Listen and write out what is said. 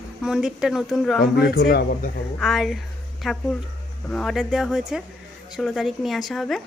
মন্দিরটা নতুন রং হয়েছে, আবার দেখাবো। আর ঠাকুর অর্ডার দেওয়া হয়েছে, 16 তারিখ নিয়ে আসা হবে।